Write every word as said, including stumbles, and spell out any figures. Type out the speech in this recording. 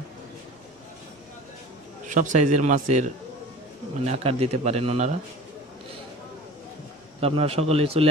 সব সাইজের মাছের মানে আকার দিতে পারেন ওনারা। তো আপনারা সকলেই চলে।